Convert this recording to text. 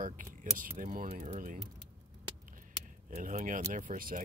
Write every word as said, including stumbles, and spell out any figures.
Yesterday morning early and hung out in there for a sec.